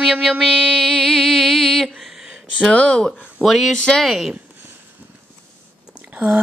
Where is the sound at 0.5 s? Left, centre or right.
Centre.